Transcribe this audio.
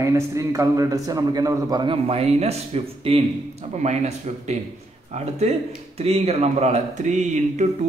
-3 calculators நம்மளுக்கு என்ன வருது பாருங்கள், -15. அப்போ -15. அடுத்து 3ங்கிற நம்பரால் 3 இன்ட்டு 2.